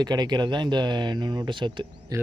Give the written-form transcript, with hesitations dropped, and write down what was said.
கிடைக்கிறது தான் இந்த நுண்ணூட்ட சத்து. இது.